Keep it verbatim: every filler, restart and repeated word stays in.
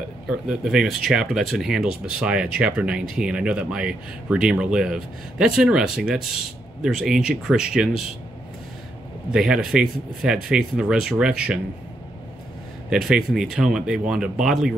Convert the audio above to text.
Or the, the famous chapter that's in Handel's Messiah, chapter nineteen, I know that my Redeemer live. That's interesting. That's there's ancient Christians. They had a faith, had faith in the resurrection. They had faith in the atonement. They wanted a bodily